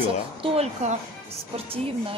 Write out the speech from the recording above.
Только спортивная.